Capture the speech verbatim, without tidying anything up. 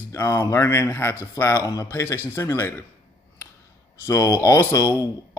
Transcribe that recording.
Um, learning how to fly on the PlayStation Simulator. So also,